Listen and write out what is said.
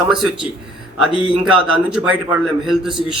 సమస్య వచ్చి అది ఇంకా దాని నుంచి బయటపడలేము, హెల్త్